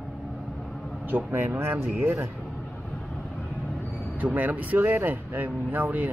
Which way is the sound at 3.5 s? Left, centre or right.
Left.